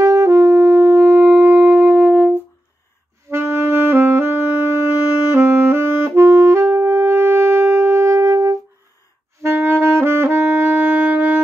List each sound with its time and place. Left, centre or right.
0.0 s music: right; by 2.3 s centre
3.3 s saxophone: right
5.3 s clarinet: right
9.4 s clarinet: right
9.9 s saxophone: right